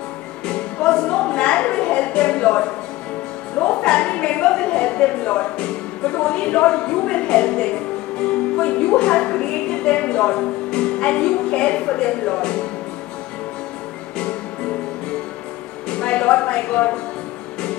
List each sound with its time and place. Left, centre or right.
0.5 s music: centre
3.5 s a woman's voice: left
8.2 s music: left
15.9 s a woman's voice: left